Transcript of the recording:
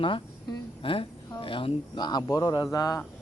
না? হ্যাঁ, এখন বড় রাজা।